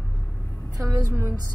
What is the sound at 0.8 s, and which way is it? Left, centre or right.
Speech, right.